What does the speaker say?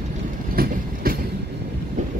(no speech)